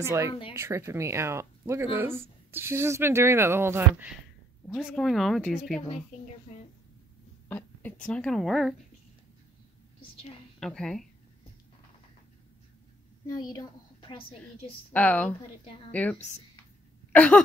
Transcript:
Is like tripping me out. Look at this. She's just been doing that the whole time. What is going on with these people? My fingerprint. It's not gonna work. Just try. Okay. No, you don't press it. You just put it down. Oops.